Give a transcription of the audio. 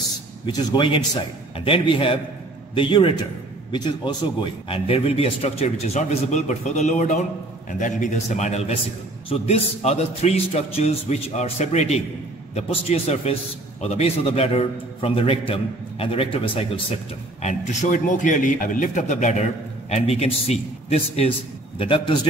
Which is going inside. And then we have the ureter, which is also going. And there will be a structure which is not visible but further lower down, and that will be the seminal vesicle. So these are the three structures which are separating the posterior surface or the base of the bladder from the rectum and the rectovesical septum. And to show it more clearly, I will lift up the bladder and we can see this is the ductus.